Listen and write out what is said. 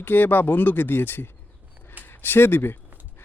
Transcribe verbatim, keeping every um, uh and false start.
বা বন্ধুকে দিয়েছি, সে দিবে।